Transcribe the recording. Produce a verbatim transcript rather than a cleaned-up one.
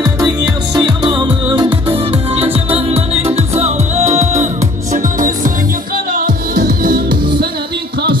Yaxshi yomonim, kechaman men intizorim, shu meni sevgi qarorim. Senading.